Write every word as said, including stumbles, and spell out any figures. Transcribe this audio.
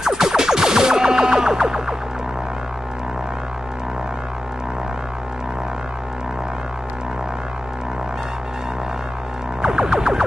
(no speech)